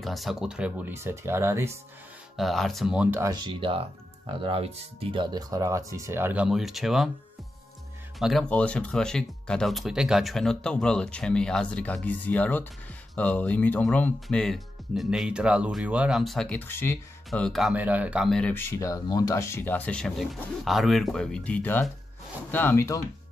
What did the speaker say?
განსაკუთრებული ისეთი არ არის, არც მონტაჟი და რა ვიცი, დიდად ეხლა რაღაც ისე არ გამოირჩევა. მაგრამ ყოველ შემთხვევაში გადავწყვიტე გაჩვენოთ და უბრალოდ ჩემი აზრი გაგიზიაროთ, იმიტომ რომ მე ნეიტრალური ვარ ამ საკითხში, კამერებში და მონტაჟში და ასე შემდეგ არ ვერკვევი დიდად და ამიტომ.